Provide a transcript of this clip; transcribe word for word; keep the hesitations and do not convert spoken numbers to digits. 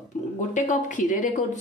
ଗୋଟେ କପ୍ କ୍ଷୀରରେ କରୁଛି।